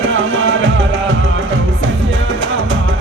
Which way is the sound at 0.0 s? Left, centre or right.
Right.